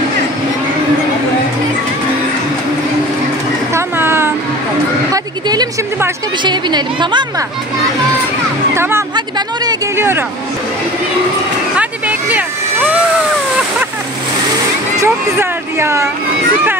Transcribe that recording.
Tamam. Hadi gidelim şimdi başka bir şeye binelim, tamam mı? Tamam hadi ben oraya geliyorum. Hadi bekliyorum. Çok güzeldi ya. Süper.